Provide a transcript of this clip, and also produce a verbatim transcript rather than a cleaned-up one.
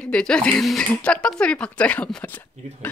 내줘야 되는데 딱딱 소리 박자가 안 맞아. 이게 더.